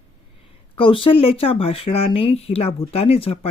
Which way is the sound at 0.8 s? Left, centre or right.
Left.